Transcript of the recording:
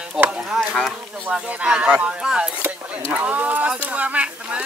អូ ហា។